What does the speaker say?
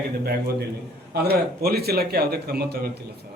ಆಗಿದೆ ಬ್ಯಾಗವಾದಿಯಲ್ಲಿ. ಆದರೆ ಪೊಲೀಸ್ ಇಲಾಖೆ ಯಾವುದೇ ಕ್ರಮ ತಗೊಳ್ತಿಲ್ಲ ಸರ್.